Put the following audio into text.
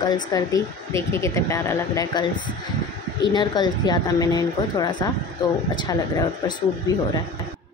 Curls कर दी, देखिए कितना प्यारा लग रहा है curls. Inner curls किया था मैंने इनको थोड़ा सा, तो अच्छा लग रहा है, ऊपर सूट भी हो रहा है।